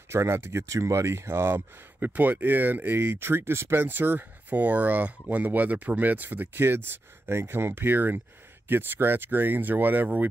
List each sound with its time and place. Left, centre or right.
0.1 s speech: right